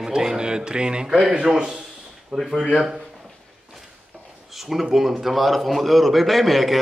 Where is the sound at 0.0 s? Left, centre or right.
Centre.